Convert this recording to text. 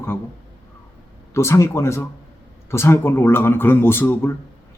가고 또 상위권에서 더 상위권으로 올라가는 그런 모습을.